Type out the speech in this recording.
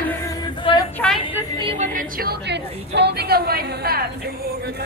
While trying to flee with her children, holding a white flag.